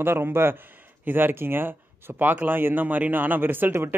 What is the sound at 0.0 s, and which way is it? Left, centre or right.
Speech, right.